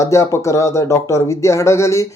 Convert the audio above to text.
ಪ್ರಾಧ್ಯಾಪಕರಾದ ಡಾಕ್ಟರ್ ವಿದ್ಯಾ ಹಡಗಲಿ.